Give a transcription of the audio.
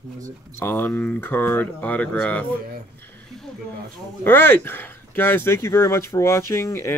On-card autograph. All right, guys, thank you very much for watching.